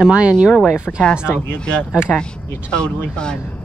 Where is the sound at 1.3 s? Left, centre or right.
Left.